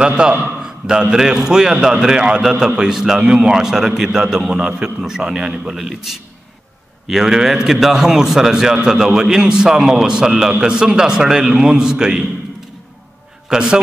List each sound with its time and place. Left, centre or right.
0.0 s a man's voice: centre
0.6 s a sound: centre
1.1 s a man's voice: centre
13.5 s a man's voice: centre